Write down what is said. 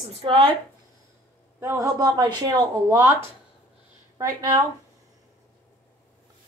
Subscribe. That'll help out my channel a lot right now.